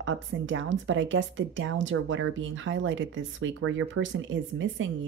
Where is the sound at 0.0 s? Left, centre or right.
Right.